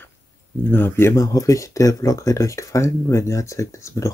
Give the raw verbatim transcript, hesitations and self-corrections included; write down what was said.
Ja, wie immer hoffe ich, der Vlog hat euch gefallen. Wenn ja, zeigt es mir doch.